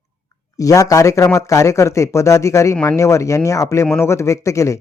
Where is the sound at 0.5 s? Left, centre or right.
Left.